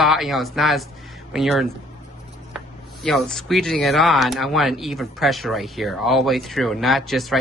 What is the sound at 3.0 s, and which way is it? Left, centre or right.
Speech, centre.